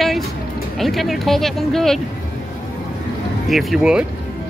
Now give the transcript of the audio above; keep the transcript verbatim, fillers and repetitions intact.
Guys, I think I'm gonna call that one good. If you would.